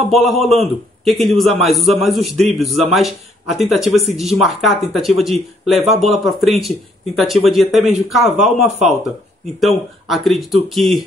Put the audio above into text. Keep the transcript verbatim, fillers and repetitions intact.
A bola rolando. O que que ele usa mais? Usa mais os dribles, usa mais a tentativa de se desmarcar, a tentativa de levar a bola para frente, tentativa de até mesmo cavar uma falta. Então, acredito que